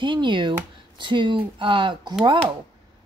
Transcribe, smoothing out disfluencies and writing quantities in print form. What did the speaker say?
Continue to grow.